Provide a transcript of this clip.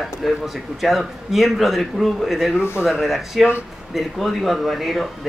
Lo hemos escuchado, miembro del grupo de redacción del Código Aduanero de